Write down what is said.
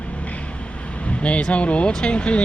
네, 이상으로 체인 클리닝.